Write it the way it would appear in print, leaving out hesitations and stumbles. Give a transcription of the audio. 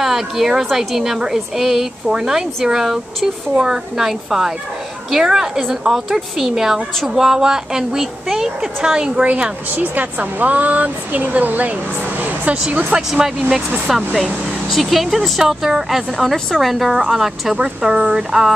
Guerra's ID number is A4902495. Guerra is an altered female Chihuahua, and we think Italian Greyhound because she's got some long, skinny little legs. So she looks like she might be mixed with something. She came to the shelter as an owner surrender on October 3rd.